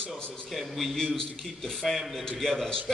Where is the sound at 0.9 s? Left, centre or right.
Centre.